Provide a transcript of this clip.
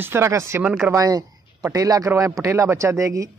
इस तरह का सिमन करवाएं, पटेला करवाएं, पटेला बच्चा देगी।